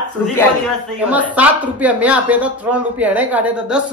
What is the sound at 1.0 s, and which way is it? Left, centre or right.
Speech, centre.